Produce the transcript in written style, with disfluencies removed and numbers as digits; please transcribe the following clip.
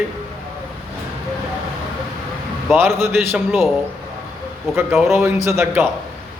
భారతదేశంలో ఒక గౌరవించదగ్గ.